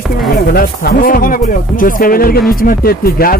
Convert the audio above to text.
Bular tamom. Musorxona bo'lyapti. Uchastkovoylarga necha marta aytdik, gaz.